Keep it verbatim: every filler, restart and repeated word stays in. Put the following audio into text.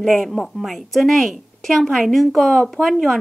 และหมอกใหม่เจ้าในเที่ยงภายนึงก็พ้นย้อน